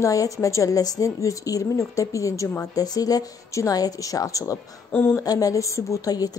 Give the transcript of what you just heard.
Cinayət Məcəlləsinin 120.1-ci maddəsi ilə cinayət işi açılıb. Onun əməli sübuta yetirilib.